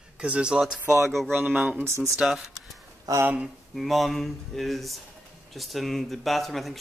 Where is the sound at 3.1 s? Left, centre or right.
Right.